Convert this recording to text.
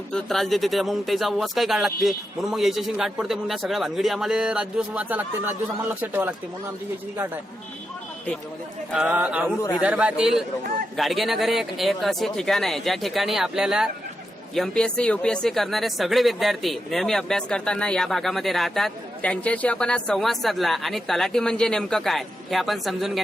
त्रास देते, त्यामुळे मग त्याचा वास काही काढ लागते, म्हणून मग याच्याशी गाठ पडते. म्हणून या सगळ्या भानगडी आम्हाला रात दिवस वाचा लागते, रात दिवस आम्हाला लक्षात ठेवावं लागते, म्हणून आमची याची गाठ आहे. ठीक. विदर्भातील गाडगेनगर हे एक असे ठिकाण आहे ज्या ठिकाणी आपल्याला MPSC UPSC करणारे सगळे विद्यार्थी नेहमी अभ्यास करताना या भागामध्ये राहतात. त्यांच्याशी आपण आज संवाद साधला आणि तलाठी म्हणजे नेमकं काय हे आपण समजून घेण्याचा.